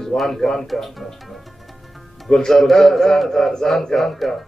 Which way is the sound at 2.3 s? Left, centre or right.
Centre.